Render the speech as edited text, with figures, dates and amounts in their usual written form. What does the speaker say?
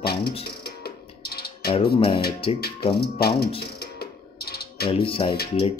Compounds, aromatic compounds, alicyclic.